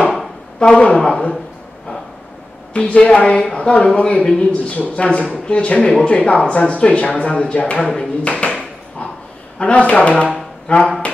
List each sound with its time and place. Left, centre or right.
0.6 s speech: left
2.7 s speech: left
7.8 s speech: centre
8.2 s a sound: left
9.6 s speech: left